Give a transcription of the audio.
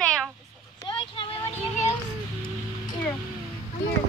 Now. Zoe, can I wear one of your heels? Here. Here.